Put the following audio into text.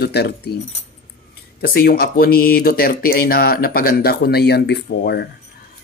Duterte. Kasi yung apo ni Duterte ay napaganda ko na yan before.